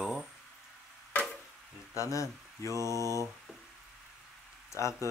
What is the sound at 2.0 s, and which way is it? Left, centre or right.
Speech, left.